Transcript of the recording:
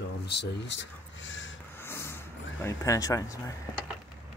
Arm seized. Any penetrating, mate?